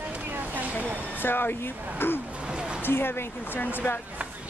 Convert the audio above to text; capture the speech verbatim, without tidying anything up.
So are you, do you have any concerns about